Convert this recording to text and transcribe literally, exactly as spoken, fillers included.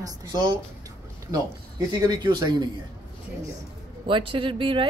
So no, किसी का भी क्यू सही नहीं है। What should it be, right?